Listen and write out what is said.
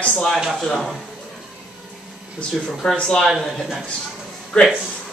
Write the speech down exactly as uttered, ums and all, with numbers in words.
Slide after that one. Let's do from current slide and then hit next. Great.